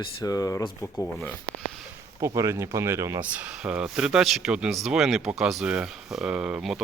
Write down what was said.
Розблокованою. По передній панелі у нас три датчики, один здвоєний, показує.